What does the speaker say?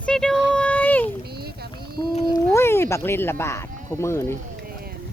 ช่วยด้วย โอ้ย บักเล่นละบาทคู่มื้อนี่